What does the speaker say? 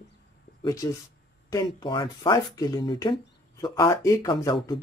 which is 10.5 kilonewton. So RA comes out to